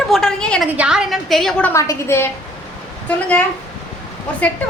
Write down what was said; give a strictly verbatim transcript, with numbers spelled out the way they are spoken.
போட்டுறீங்க, எனக்கு யார் என்னன்னு தெரிய கூட மாட்டேங்குது. சொல்லுங்க. ஒரு செட்டு.